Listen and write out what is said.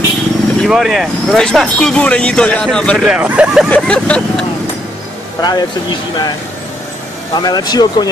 Výborně. Chceš být v klubu, není to žádná prdel. Právě předjíždíme. Máme lepšího koně.